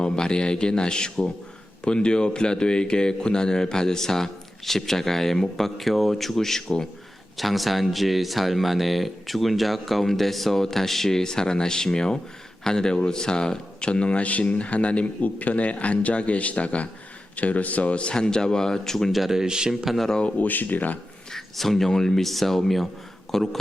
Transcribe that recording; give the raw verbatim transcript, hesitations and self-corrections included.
마리아에게 나시고 본디오 빌라도에게 고난을 받으사 십자가에 못 박혀 죽으시고 장사한 지 사흘 만에 죽은 자 가운데서 다시 살아나시며 하늘에 오르사 전능하신 하나님 우편에 앉아 계시다가 저희로서 산자와 죽은 자를 심판하러 오시리라. 성령을 믿사오며 거룩한